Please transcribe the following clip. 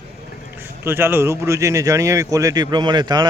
તો ચાલો રૂબરૂ જઈને જાણીએ આવી ક્વોલિટી પ્રમાણે ધાણા.